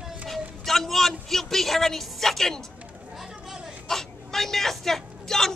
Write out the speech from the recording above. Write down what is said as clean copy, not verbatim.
Don Juan, he'll be here any second! My master, Don.